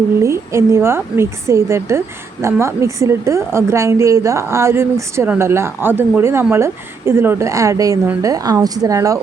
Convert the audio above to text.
ഉള്ളി എന്നിവ മിക്സ് ചെയ്തിട്ട് നമ്മൾ മിക്സിയിലിട്ട് ഗ്രൈൻഡ് ചെയ്ത ആ ഒരു മിക്സ്ചർ ഉണ്ടല്ലോ, അതും കൂടി നമ്മൾ ഇതിലോട്ട് ആഡ് ചെയ്യുന്നുണ്ട്. ആവശ്യത്തിനുള്ള.